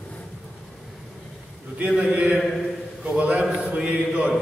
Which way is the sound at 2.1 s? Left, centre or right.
Right.